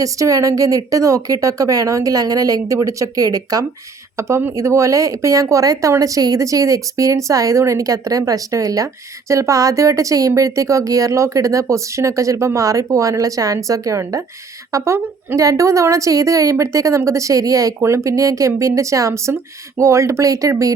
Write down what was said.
Just വേണമെങ്കിൽ ഒന്ന് ഇട്ട് നോക്കിയിട്ടൊക്കെ വേണമെങ്കിൽ അങ്ങനെ ലെങ്ത് പിടിച്ചൊക്കെ എടുക്കാം. അപ്പം ഇതുപോലെ ഇപ്പം ഞാൻ കുറേ തവണ ചെയ്ത് ചെയ്ത് എക്സ്പീരിയൻസ് ആയതുകൊണ്ട് എനിക്ക് അത്രയും പ്രശ്നമില്ല. ചിലപ്പോൾ ആദ്യമായിട്ട് ചെയ്യുമ്പോഴത്തേക്കും ആ ഗിയർ ലോക്ക് ഇടുന്ന പൊസിഷനൊക്കെ ചിലപ്പോൾ മാറിപ്പോകാനുള്ള ചാൻസൊക്കെ ഉണ്ട്. അപ്പം 2-3 തവണ ചെയ്ത് കഴിയുമ്പോഴത്തേക്ക് നമുക്കത് ശരിയായിക്കോളും. പിന്നെ ഞാൻ കെമ്പിന്റെ ചാംസും ഗോൾഡ് പ്ലേറ്റഡ്.